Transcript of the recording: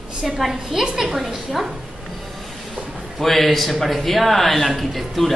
¿Se parecía este colegio? Pues se parecía en la arquitectura.